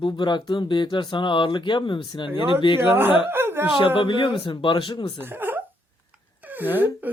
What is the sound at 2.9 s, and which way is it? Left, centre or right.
Speech, right.